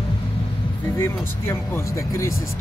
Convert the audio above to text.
Vivimos tiempos de crisis.